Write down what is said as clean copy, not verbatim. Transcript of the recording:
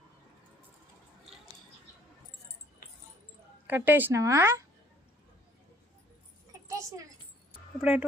కట్టేసినావా? కట్టేసిన. ఇప్పుడు ఎటు?